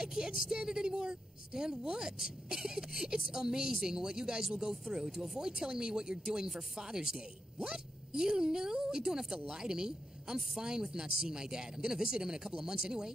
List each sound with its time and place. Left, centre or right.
0.0 s a woman's voice: right